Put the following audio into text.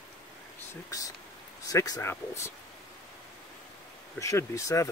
Six apples. There should be 7.